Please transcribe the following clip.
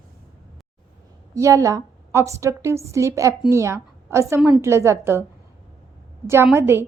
याला obstructive sleep apnea असं म्हटलं जातं, ज्यामध्ये.